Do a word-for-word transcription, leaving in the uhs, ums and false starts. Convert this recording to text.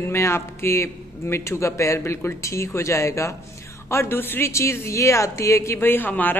में आपके मिट्ठू का पैर बिल्कुल ठीक हो जाएगा। और दूसरी चीज़ ये आती है कि भाई हमारा।